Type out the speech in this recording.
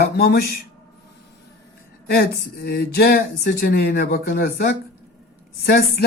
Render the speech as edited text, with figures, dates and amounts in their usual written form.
Yapmamış. Evet, C seçeneğine bakınırsak sesler.